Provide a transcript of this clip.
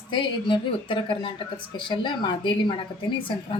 ಇದು ನೋಡ್ರಿ, ಉತ್ತರ ಕರ್ನಾಟಕದ ಸ್ಪೆಷಲ್ ಮಾದೇಲಿ ಮಾಡಾಕತ್ತೀನಿ ಸಂಕ್ರಾಂತಿ.